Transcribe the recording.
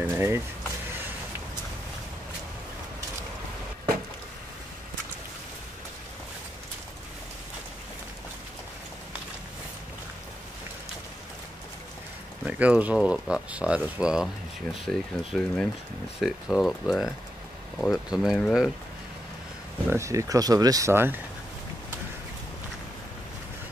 Age. And it goes all up that side as well. As you can see, you can zoom in, you can see it's all up there, all the way up to the main road. And as you cross over this side,